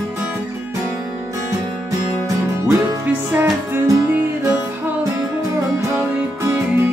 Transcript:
With besides the need of holy war and holy greed.